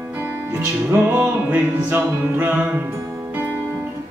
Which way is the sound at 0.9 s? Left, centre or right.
Right.